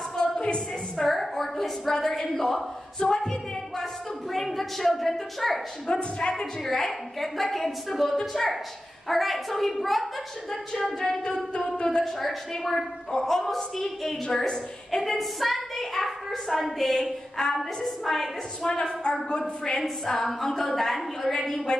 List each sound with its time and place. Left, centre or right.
1.0 s a woman's voice: centre
3.0 s a woman's voice: centre
5.9 s a woman's voice: left
6.6 s a woman's voice: centre
11.0 s a woman's voice: centre
12.0 s a woman's voice: centre
14.2 s a woman's voice: centre
18.7 s a woman's voice: centre
20.1 s a woman's voice: centre